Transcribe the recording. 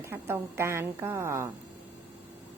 ถ้าต้องการก็